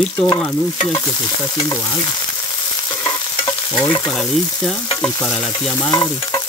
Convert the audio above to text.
Esto anuncia que se está haciendo algo. Hoy para Licha y para la tía Mari.